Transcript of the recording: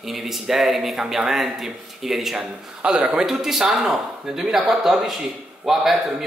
i miei desideri, i miei cambiamenti e via dicendo. Allora, come tutti sanno, nel 2014 ho aperto il mio